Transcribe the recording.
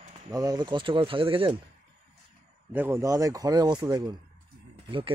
দাদা কত কষ্ট করে থাকে দেখেছেন? দেখুন দাদাদের ঘরের অবস্থা দেখুন, লোককে।